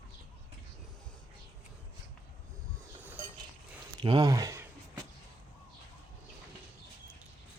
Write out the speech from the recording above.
อ้าย